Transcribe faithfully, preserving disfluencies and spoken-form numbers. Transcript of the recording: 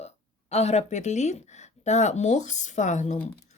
Агроперліт та мох сфагнум.